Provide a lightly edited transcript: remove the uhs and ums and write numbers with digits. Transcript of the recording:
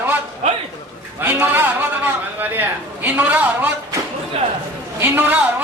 60, 260 ರೂಪಾಯಿ, 260, 260.